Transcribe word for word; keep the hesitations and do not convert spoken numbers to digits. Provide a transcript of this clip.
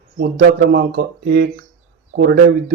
मुद्दा क्रमांक एक, कोरड्या विद्युत.